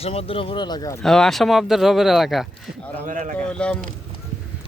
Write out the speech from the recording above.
আমাদের উপর এলাকা। ও, আসাম আব্দুর রবের এলাকা। আর আমরা তো হইলাম।